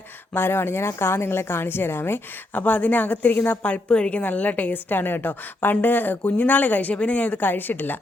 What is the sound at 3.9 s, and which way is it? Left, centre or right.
A woman's voice, left.